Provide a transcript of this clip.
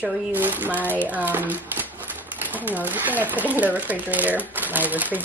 Show you my, I don't know, everything I put in the refrigerator, my